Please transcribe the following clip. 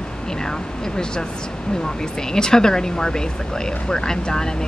You know, it was just, we won't be seeing each other anymore, basically. Where I'm done and they